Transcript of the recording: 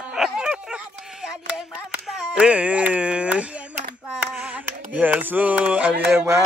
Nani aliye mwamba? Yesu aliye mwamba.